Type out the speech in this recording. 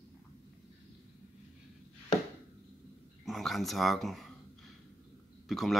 Man kann sagen, bekomme.